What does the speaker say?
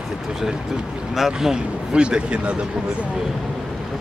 Уже тут на одном выдохе надо было сделать.